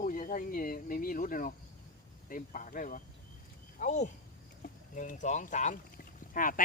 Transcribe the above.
อ้ยถ้าอย่างงี้ไม่มีรุดเลยเนาะ เต็มปากเลยวะ เอา หนึ่ง สอง สาม ห้าแต้